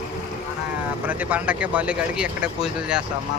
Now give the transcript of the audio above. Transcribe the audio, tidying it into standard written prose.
మన ప్రతి పండగకి బల్లి కడిగి ఇక్కడే పూజలు చేస్తాం.